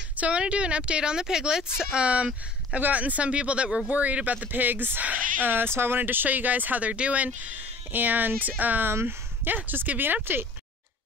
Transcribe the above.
So I want to do an update on the piglets. I've gotten some people that were worried about the pigs, so I wanted to show you guys how they're doing and just give you an update.